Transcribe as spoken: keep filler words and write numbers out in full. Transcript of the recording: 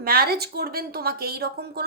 Marriage করবেন তোমাকে, এইরকম কোনো।